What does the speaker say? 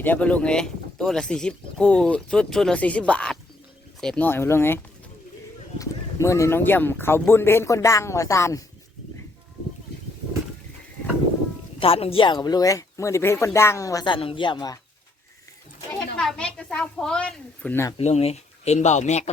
เดี๋ยวปะลุงเอ้ย โตละ 40 คู่ ชุดละ 40 บาท เสพน้อยปะลุงเอ้ย มื้อนี้น้องเยี่ยมเข้าบุญไปเห็นคนดังว่าซั่น ถามน้องเยี่ยมกับปะลุงเอ้ย มื้อนี้ไปเห็นคนดังว่าซั่น น้องเยี่ยมว่า ไปเห็นบ่าวแม็กกับสาวพล พุ่นน่ะปะลุงเอ้ย เห็นบ่าวแม็ก